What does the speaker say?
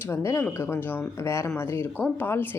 வந்து நமக்கு கொஞ்சம் வேறு மாதிரி இருக்கும். பால்.